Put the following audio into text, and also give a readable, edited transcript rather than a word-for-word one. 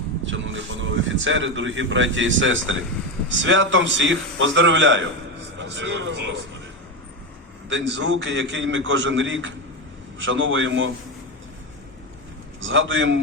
Шановні панове офіцери, дорогі браті і сестри, святом всіх поздравляю! День Злуки, який ми кожен рік вшановуємо, згадуємо.